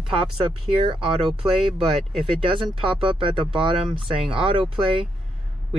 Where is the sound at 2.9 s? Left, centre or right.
Right.